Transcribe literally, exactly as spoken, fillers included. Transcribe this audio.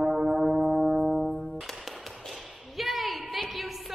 Yay! Thank you so